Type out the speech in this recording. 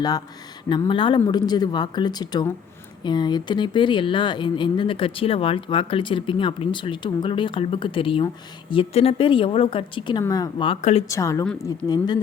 நம்மளால் முடிஞ்சது வாக்களிச்சிட்டோம். எத்தனை பேர் எந்தெந்த கட்சியில் வாக்களிச்சிருப்பீங்க அப்படின்னு சொல்லிட்டு உங்களுடைய கல்புக்கு தெரியும். எத்தனை பேர் எவ்வளோ கட்சிக்கு நம்ம வாக்களித்தாலும் எந்தெந்த.